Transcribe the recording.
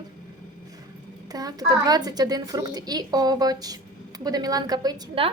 Так, тут 21 фрукт і овоч. Буде Міланка пить, да?